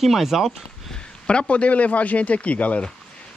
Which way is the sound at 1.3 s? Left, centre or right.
Left.